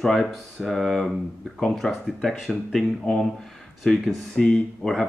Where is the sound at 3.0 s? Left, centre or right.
Centre.